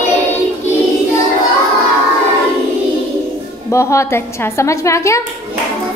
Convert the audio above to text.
बहुत अच्छा, समझ में आ गया?